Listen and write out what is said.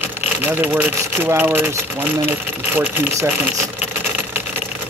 In other words, 2 hours, 1 minute, and 14 seconds.